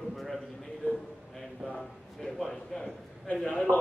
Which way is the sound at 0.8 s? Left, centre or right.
Left.